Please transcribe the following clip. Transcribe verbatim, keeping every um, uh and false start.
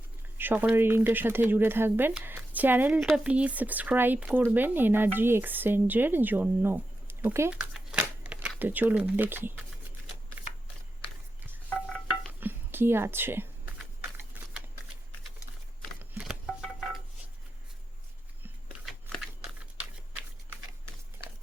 সকলে রিডিংটার সাথে জুড়ে থাকবেন। চ্যানেলটা প্লিজ সাবস্ক্রাইব করবেন এনার্জি এক্সচেঞ্জের জন্য। ওকে, তো চলুন দেখি কি আছে।